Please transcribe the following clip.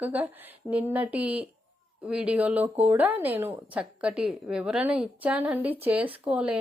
చక్కగా నిన్నటి వీడియోలో కూడా నేను చక్కటి వివరణ ఇచ్చానండి. చేసుకోలేని.